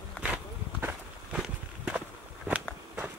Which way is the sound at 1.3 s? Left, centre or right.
Centre.